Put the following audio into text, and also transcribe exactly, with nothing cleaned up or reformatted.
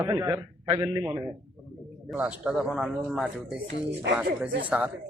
Sir খাইবেন নি মনে হয়। লাশটা যখন আমি মাটি উঠেছি, বাঁশ উঠেছি স্যার।